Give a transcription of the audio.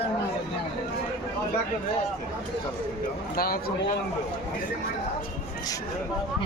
দাঁড়াচ্ছে।